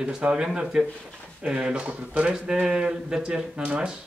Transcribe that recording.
Yo estaba viendo es que los constructores del Jet Nano S.